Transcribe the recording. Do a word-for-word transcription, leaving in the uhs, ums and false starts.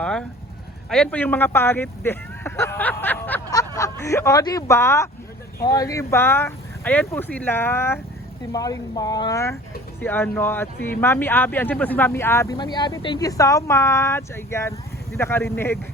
Ayan po yung mga pangit din. O, di ba? O, di ba? Ayan po sila. Si Maring Mar, si ano, at si Mami Abby. Andiyan po si Mami Abby. Mami Abby, thank you so much. Ayan, hindi nakarinig.